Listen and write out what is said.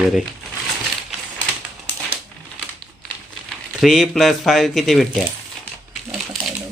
अरे, 3 + 5 किती भेटत्या? आता काय?